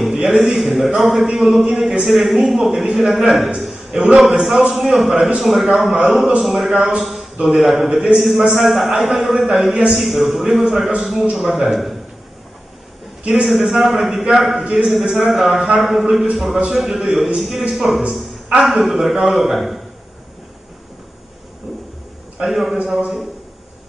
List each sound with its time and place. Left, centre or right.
0.0 s a man's voice: centre
13.3 s a man's voice: centre
14.6 s a man's voice: centre
14.9 s a man's voice: centre
22.5 s a man's voice: centre